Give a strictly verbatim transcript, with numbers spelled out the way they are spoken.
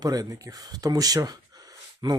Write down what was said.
Попередників. Тому що, ну,